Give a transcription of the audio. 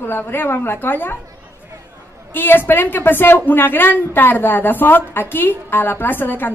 Col·laboreu amb la colla i esperem que passeu una gran tarda de foc aquí a la plaça de Can.